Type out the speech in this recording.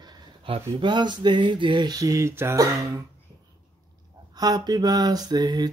Happy birthday dear ひーちゃん。Happy birthday.